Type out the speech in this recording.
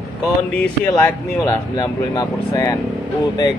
Kondisi like new lah, 95%. UTK.